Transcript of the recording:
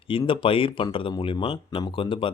இந்த பயிர் பண்ணுறது மூலிமா நமக்கு வந்து.